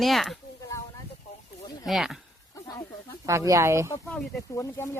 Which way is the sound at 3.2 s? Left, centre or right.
Right.